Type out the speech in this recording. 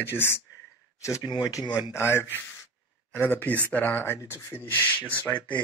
I just been working on. I've another piece that I need to finish just right there.